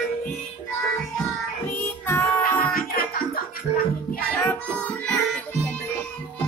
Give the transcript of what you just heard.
Rina.